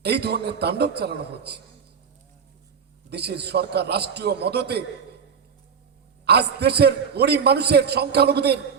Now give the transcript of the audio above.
এই ধরনের তাণ্ডব চালানো হচ্ছে। দেশের সরকার রাষ্ট্রীয় মদতে আজ দেশের গরিব মানুষের, সংখ্যালঘুদের।